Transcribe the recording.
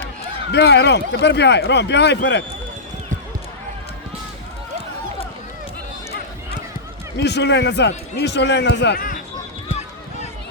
Бігай, Ром, тепер бігай, Ром, бігай вперед. Мішу глянь назад, Мішу глянь назад.